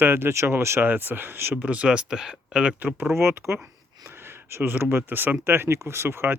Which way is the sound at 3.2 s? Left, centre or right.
Right.